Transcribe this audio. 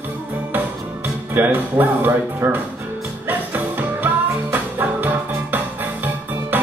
Dash quarter right turn.